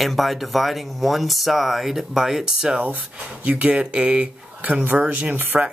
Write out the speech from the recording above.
And by dividing one side by itself, you get a conversion fraction.